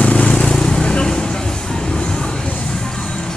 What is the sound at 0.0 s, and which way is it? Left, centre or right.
Vehicle, left.